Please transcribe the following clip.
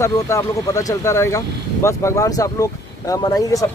भी होता है आप लोग को पता चलता रहेगा। बस भगवान से आप लोग मनाइए सब।